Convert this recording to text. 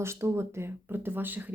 Налаштовувати проти ваших.